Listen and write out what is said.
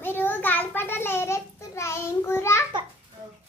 మీరు గాలిపటాలు ఏరేస్తుర్రా? ఏం కూర?